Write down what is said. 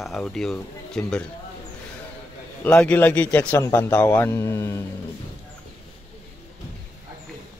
Audio Jember. Lagi-lagi cek sound pantauan.